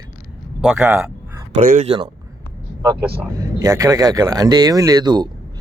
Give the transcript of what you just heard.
ఒక ప్రయోజనం. ఓకే స్వామి. ఎక్కడికక్కడ అంటే ఏమీ లేదు.